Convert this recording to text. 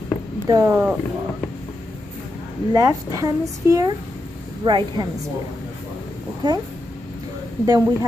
The left hemisphere, right hemisphere. Okay? Then we